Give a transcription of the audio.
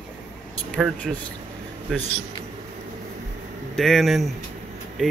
Purchased this Dannun